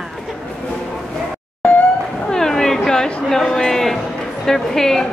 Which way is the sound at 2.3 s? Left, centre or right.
Centre.